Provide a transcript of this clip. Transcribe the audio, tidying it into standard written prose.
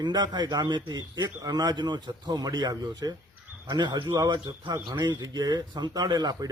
ટીંડાખાઈ ગામેથી એક અનાજનો જથ્થો મળી આવ્યો છે અને હજુ આવા જથ્થા ઘણી જગ્યાએ સંતાડેલા પડ્યા.